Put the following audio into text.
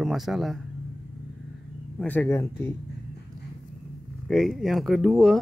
Bermasalah, nah, saya ganti. Oke, yang kedua.